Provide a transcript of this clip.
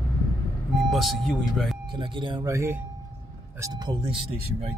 Let me bust a Yui right. Can I get down right here? That's the police station right